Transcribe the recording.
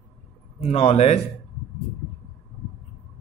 Knowledge.